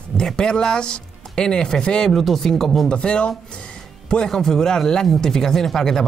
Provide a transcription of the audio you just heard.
De perlas, NFC, Bluetooth 5.0. Puedes configurar las notificaciones para que te